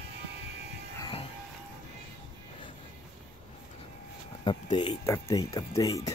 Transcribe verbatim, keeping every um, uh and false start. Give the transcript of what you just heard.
Update, update, update.